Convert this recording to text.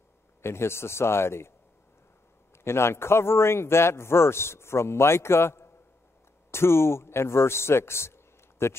in his society. And uncovering that verse from Micah 2 and verse 6, the